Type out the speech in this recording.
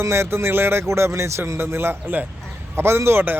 നേരത്തെ നിളയുടെ കൂടെ അഭിനയിച്ചിട്ടുണ്ട്, നിള അല്ലേ? അപ്പോൾ അതെന്ത് പോട്ടെ.